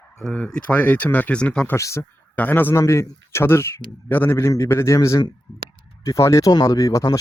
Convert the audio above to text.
İtfaiye Eğitim Merkezi'nin tam karşısı. Ya en azından bir çadır ya da ne bileyim bir belediyemizin bir faaliyeti olmalı, bir vatandaş.